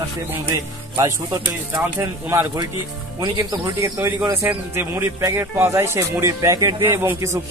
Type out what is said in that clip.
এবং যে ভাই সুতোটি টানছেন ওনার ঘুড়িটি, উনি কিন্তু ঘুড়িটিকে তৈরি করেছেন যে মুড়ির প্যাকেট পাওয়া যায় সেই মুড়ির প্যাকেট দিয়ে এবং কিছু।